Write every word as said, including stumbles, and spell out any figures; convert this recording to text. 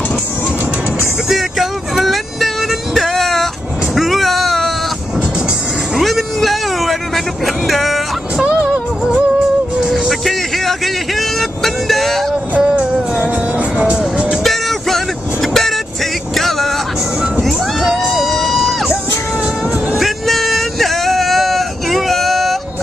Do you come from a land down under? Ooh, ah. Women glow and men plunder. Can you hear, can you hear the thunder? You better run, you better take cover. Ooh.